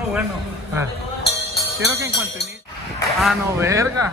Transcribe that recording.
Bueno. Ah. Quiero que en cuanto inicie. Ah, no, verga.